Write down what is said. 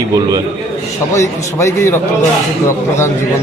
কি বলবেন? সবাইকেই রক্তদান উচিত। রক্তদান জীবন।